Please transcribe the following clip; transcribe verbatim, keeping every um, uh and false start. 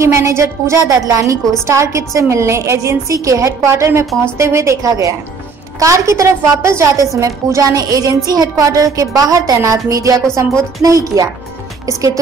Manager पूजा ददलानी को star kid से मिलने एजेंसी के हेडक्वार्टर में पहुंचते हुए देखा गया है। कार की तरफ वापस जाते समय पूजा ने एजेंसी हेडक्वार्टर के बाहर तैनात मीडिया को संबोधित नहीं किया। इसके।